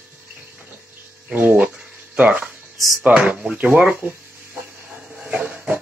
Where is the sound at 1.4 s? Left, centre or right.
Right.